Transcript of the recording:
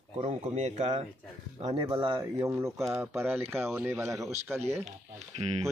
Kurung Kumey का आने वाला यंग लोग का, पढ़ा लिखा होने वाला का, उसका लिए।